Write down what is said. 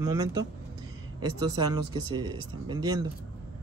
Momento estos sean los que se están vendiendo.